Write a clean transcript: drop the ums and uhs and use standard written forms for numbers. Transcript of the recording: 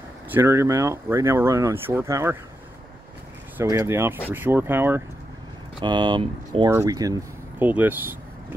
Generator mount. Right now we're running on shore power. So we have the option for shore power, or we can pull this.